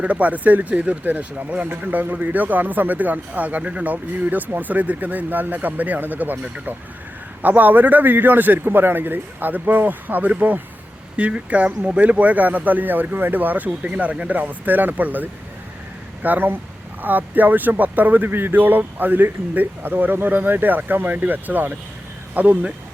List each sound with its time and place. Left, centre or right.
0.0 s speech: right
7.4 s speech: right